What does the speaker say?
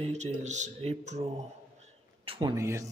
Date is April 20th.